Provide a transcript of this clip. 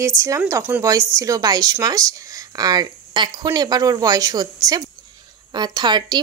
দিয়েছিলাম তখন বয়স ছিল 22 মাস, আর এখন এবার ওর বয়স হচ্ছে 30।